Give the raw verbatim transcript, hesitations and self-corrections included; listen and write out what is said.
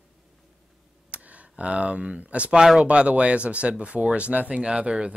Um, a spiral, by the way, as I've said before, is nothing other than